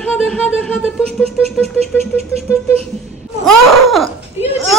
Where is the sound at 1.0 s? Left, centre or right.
Right.